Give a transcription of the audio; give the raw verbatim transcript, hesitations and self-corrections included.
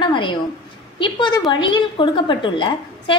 வரையவும். இப்போது வழியில் கொடுக்கப்பட்டுள்ள.